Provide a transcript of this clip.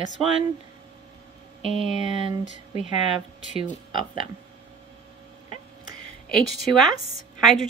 -1, and we have two of them. Okay. H2S, hydrogen.